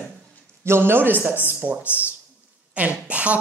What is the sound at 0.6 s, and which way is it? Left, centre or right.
A man's voice, right.